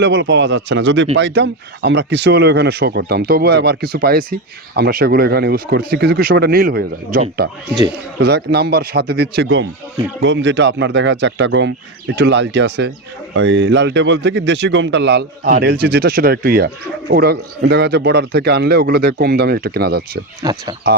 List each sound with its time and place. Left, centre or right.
0.0 s speech: right
20.4 s speech: centre